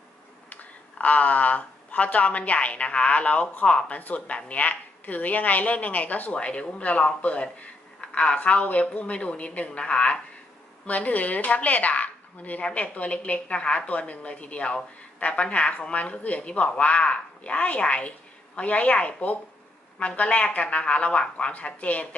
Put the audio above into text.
พอจอมันใหญ่นะคะ แล้วขอบมันสุดแบบนี้ถือยังไงเล่นยังไงก็สวย เดี๋ยวอุ้มจะลองเปิด เข้าเว็บอุ้มให้ดูนิดนึงนะคะ เหมือนถือแท็บเล็ตอะเหมือนถือแท็บเล็ตตัวเล็กๆนะคะ ตัวหนึ่งเลยทีเดียว แต่ปัญหาของมันก็คืออย่างที่บอกว่าใหญ่ใหญ่พอใหญ่ใหญ่ปุ๊บ มันก็แลกกันนะคะ ระหว่างความชัดเจน